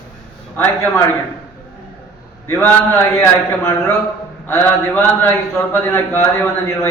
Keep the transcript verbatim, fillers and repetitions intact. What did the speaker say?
ಆಯ್ಕೆ ಮಾಡಿ ದಿವಾನರಾಗಿ ಆಯ್ಕೆ ಮಾಡಿದ್ರು. ಆ ದಿವಾನರಾಗಿ ಸ್ವಲ್ಪ ದಿನ ಕಾರ್ಯವನ್ನು ನಿರ್ವಹಿಸಿ.